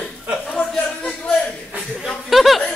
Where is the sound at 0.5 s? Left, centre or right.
Centre.